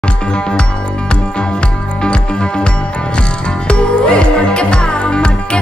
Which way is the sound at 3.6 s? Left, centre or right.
Left.